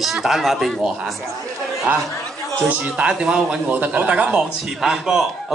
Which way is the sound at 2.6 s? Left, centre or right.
Centre.